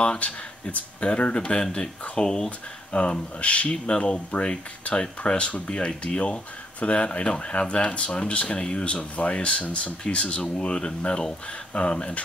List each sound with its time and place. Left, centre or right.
0.0 s speech: left
1.8 s speech: centre
2.9 s speech: left
3.7 s speech: left